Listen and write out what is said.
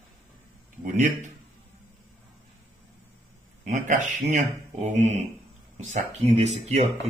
Que bonito. Uma caixinha ou um saquinho desse aqui, ó.